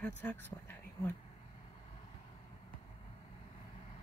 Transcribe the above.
Had sex with anyone.